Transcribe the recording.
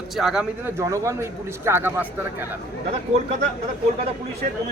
হচ্ছে আগামী দিনে জনগণ এই পুলিশকে আগা পাস্তারা খেলাবে। দাদা, কলকাতা পুলিশের।